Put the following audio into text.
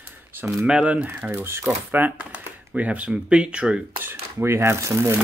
Some melon, Harry will scoff that. We have some beetroot. We have some more.